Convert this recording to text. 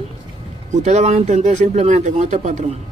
Ustedes van a entender simplemente con este patrón.